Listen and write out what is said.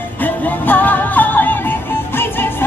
人花開了。